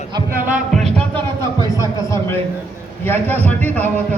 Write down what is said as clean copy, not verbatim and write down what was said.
आपल्याला भ्रष्टाचाराचा पैसा कसा मिळेल याच्यासाठी धावत.